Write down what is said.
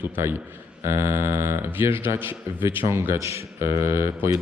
Tutaj wjeżdżać, wyciągać pojedyncze.